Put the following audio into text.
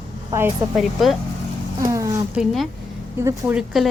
പായസപ്പരിപ്പ്, പിന്നെ ഇത് പുഴുക്കലരി.